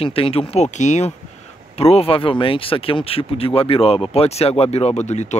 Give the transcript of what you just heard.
Entende um pouquinho, provavelmente isso aqui é um tipo de guabiroba. Pode ser a guabiroba do litoral.